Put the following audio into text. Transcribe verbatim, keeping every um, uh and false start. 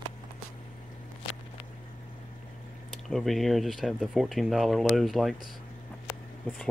Over here I just have the fourteen dollar Lowe's lights with